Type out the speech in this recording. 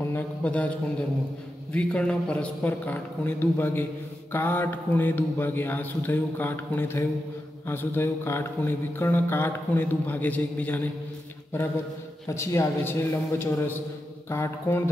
બધા જ ગુણધર્મો. વિકર્ણ પરસ્પર કાટખૂણે દુભાગે, કાટખૂણે દુભાગે. આ શું થયું? કાટખૂણે થયું. આ શું થયું? કાટખૂણે. વિકર્ણ કાટખૂણે દુભાગે છે એકબીજાને, બરાબર. પછી આવે છે લંબચોરસ. કાટકોણ.